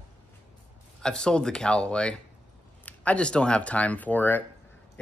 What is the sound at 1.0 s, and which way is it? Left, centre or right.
Speech, left.